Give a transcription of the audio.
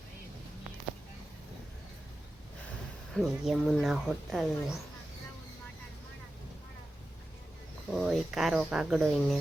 Yamuna hotel ને કોઈ કારો કાગડો ને.